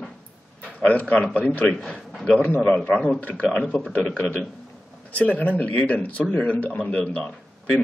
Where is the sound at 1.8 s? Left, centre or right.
Centre.